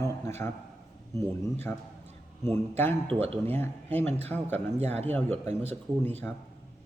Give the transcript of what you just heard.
นะครับ หมุนครับ หมุนก้านตรวจตัวนี้ให้มันเข้ากับน้ำยาที่เราหยดไปเมื่อสักครู่นี้ครับ